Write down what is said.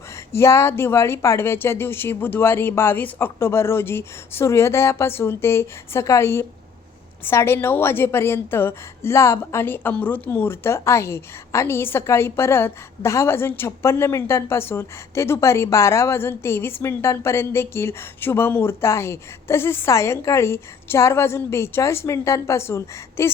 या दिवाळी पाडव्याच्या दिवशी बुधवारी 22 ऑक्टोबर रोजी सूर्योदयापासून ते सकाळी 9:30 वाजेपर्यंत लाभ आणि अमृत मुहूर्त आहे आणि सकाळी परत 10 वाजून 56 मिनिटांपासून ते दुपारी 12 वाजून 23 मिनिटांपर्यंत देखील शुभ मुहूर्त आहे. तसेच सायंकाळी 4 वाजून 42 मिनिटांपासून ते